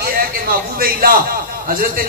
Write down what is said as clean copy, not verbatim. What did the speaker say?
ये है कि महबूब इलाह हज़रत।